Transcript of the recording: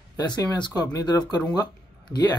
जैसे ही मैं इसको अपनी तरफ करूँगा ये।